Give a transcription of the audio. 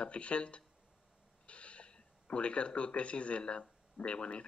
Public Health. Publicar tu tesis bueno, en este